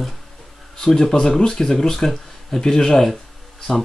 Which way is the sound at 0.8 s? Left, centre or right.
Centre.